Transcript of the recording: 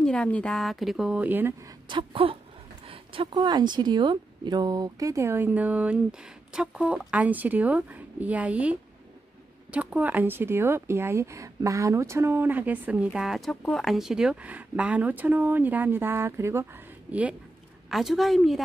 이랍니다. 그리고 얘는 초코 안시리움 이렇게 되어 있는 초코 안시리움 이 아이 초코 안시리움 이 아이 15,000원 하겠습니다. 초코 안시리움 15,000원이랍니다. 그리고 얘 아주가입니다.